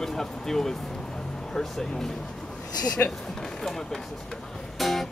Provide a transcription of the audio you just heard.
Wouldn't have to deal with her sitting on me. Still my big sister.